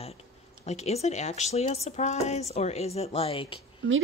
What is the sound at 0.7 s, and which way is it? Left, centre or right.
Speech, left.